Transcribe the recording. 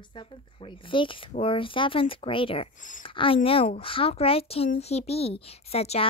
Sixth or seventh grader. I know. How great can he be? Said Jack.